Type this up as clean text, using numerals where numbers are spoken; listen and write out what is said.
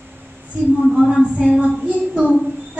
Simon orang Zelot itu.